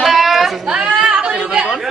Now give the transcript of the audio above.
Ah, aku juga.